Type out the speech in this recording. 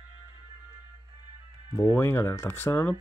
Boa, hein, galera? Tá funcionando.